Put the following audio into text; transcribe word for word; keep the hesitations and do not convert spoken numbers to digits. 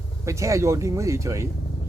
ไปแช่โยนทิ้งไว้เฉยๆ